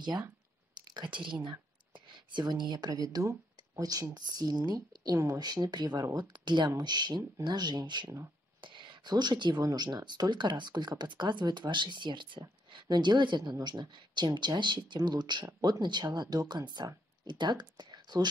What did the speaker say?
Я Катерина. Сегодня я проведу очень сильный и мощный приворот для мужчин на женщину. Слушать его нужно столько раз, сколько подсказывает ваше сердце. Но делать это нужно чем чаще, тем лучше, от начала до конца. Итак, слушаем.